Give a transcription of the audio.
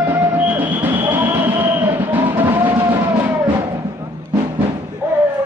(no speech)